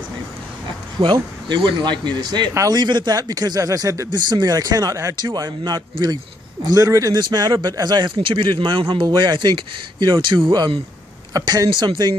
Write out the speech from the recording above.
Well, they wouldn't like me to say it. I'll leave it at that because, as I said, this is something that I cannot add to. I'm not really literate in this matter, but as I have contributed in my own humble way, I think, to append something.